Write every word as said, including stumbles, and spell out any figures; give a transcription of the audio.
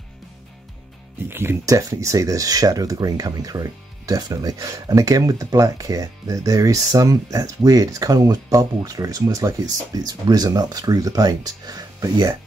You, you can definitely see there's a shadow of the green coming through, definitely. And again with the black here, there, there is some, that's weird, it's kind of almost bubbled through. It's almost like it's, it's risen up through the paint. But yeah,